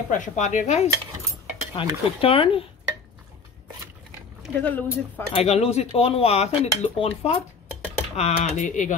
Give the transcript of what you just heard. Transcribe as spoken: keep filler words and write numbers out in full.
Pressure pot there, guys. And you quick turn. You're gonna lose it fat. I gonna lose its own water and its own fat, and it, it gonna